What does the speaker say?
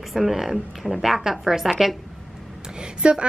So I'm gonna kind of back up for a second. So if